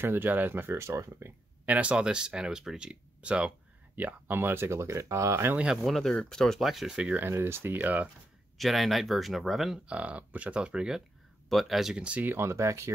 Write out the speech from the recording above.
Return of the Jedi is my favorite Star Wars movie. And I saw this, and it was pretty cheap. So, yeah, I'm going to take a look at it. I only have one other Star Wars Black Series figure, and it is the Jedi Knight version of Revan, which I thought was pretty good. But as you can see on the back here,